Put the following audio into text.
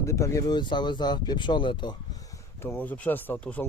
Pewnie były całe zapieprzone, to może przez to. Tu są.